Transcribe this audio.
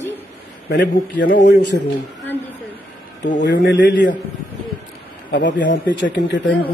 मैंने बुक किया ना ओयो से रूम। हाँ जी सर। तो ओयो ने ले लिया। अब आप यहाँ पे चेक इन के टाइम।